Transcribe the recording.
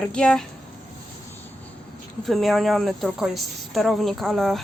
Wymieniony tylko jest sterownik, ale